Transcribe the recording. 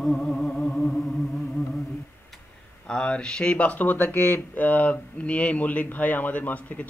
আর সেই বাস্তবতাকে নিয়েই মল্লিক ভাই আমাদের মাঝ থেকে।